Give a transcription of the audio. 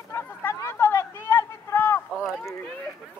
Se están riendo de ti, árbitro. Oh, dude.